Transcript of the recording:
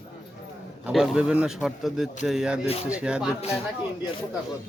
আবার বিভিন্ন শর্ত দিচ্ছে, ইয়া দিচ্ছে, সেয়া দিচ্ছে।